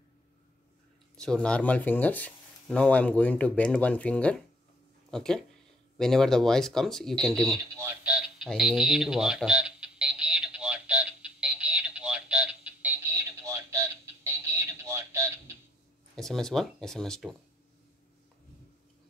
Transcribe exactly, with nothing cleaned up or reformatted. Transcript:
So normal fingers. Now I am going to bend one finger. Okay, whenever the voice comes, you can remove. I need water. I need water. I need water. I need water. I need water. S M S one, S M S two.